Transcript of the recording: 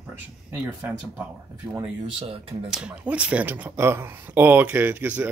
Compression and your phantom power if you want to use a condenser mic. What's phantom? Oh, okay.